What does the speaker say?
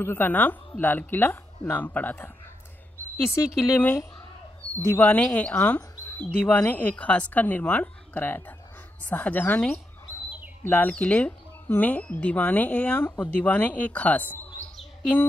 का नाम लाल किला नाम पड़ा था। इसी किले में दीवाने ए आम, दीवाने ए खास का निर्माण कराया था। शाहजहां ने लाल किले में दीवाने ए आम और दीवाने ए खास, इन